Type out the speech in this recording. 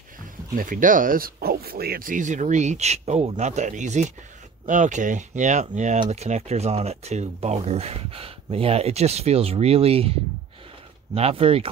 And if he does, hopefully it's easy to reach. Oh, not that easy. Okay, yeah, the connector's on it too, bugger. But yeah, it just feels really not very